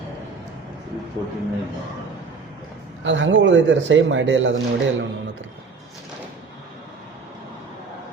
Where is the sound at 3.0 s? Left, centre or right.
Right.